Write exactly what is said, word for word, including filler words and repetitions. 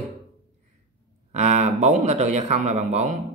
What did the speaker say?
À, bốn ta trừ cho không là bằng bốn.